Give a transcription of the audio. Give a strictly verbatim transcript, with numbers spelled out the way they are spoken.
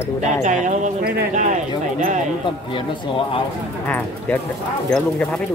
ดูได้ แน่ใจแล้วว่ามันได้ใส่ได้ ผมต้องเขียนว่าโซเอา อ่าเดี๋ยวเดี๋ยวลุงจะพับให้ดู